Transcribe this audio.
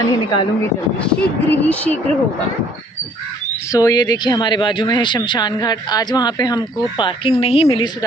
नहीं निकालूंगी जल्दी, शीघ्र ही शीघ्र होगा। सो ये देखिए हमारे बाजू में है शमशान घाट। आज वहाँ पे हमको पार्किंग नहीं मिली, सो।